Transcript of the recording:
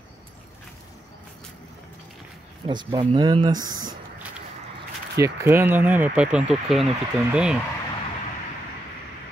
As bananas. Aqui é cana, né? Meu pai plantou cana aqui também, ó.